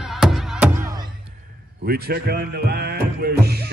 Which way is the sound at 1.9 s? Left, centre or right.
Right.